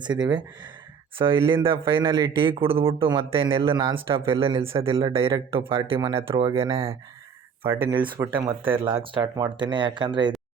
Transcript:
ನಿಲ್ಸಿದ್ದೀವಿ. So ಇಲ್ಲಿಂದ finally tea ಕುಡಿದ್ಬಿಟ್ಟು ಮತ್ತೆ ಇನ್ನೆಲ್ಲೂ non stop ಎಲ್ಲೂ ನಿಲ್ಸೋದಿಲ್ಲ. ಡೈರೆಕ್ಟು ಪಾರ್ಟಿ ಮನೆ ಹತ್ರ ಹೋಗೇನೆ ಪಾರ್ಟಿ ನಿಲ್ಲಿಸ್ಬಿಟ್ಟೆ ಮತ್ತೆ ಲಾಗ್ ಸ್ಟಾರ್ಟ್ ಮಾಡ್ತೀನಿ. ಯಾಕಂದರೆ.